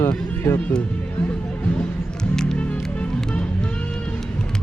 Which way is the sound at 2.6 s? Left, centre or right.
Left.